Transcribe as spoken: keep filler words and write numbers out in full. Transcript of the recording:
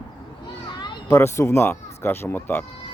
Пересувна, скажімо так.